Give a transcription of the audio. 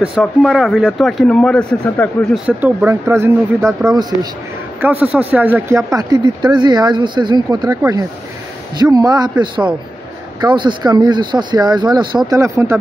Pessoal, que maravilha, tô aqui no Moda Center Santa Cruz, no setor branco, trazendo novidade para vocês. Calças sociais aqui, a partir de R$ 13 vocês vão encontrar com a gente. Gilmar, pessoal, calças, camisas sociais, olha só, o telefone tá